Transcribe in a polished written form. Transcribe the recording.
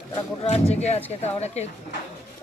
তারা গোটা রাত জেগে আজকে তা অনেকে।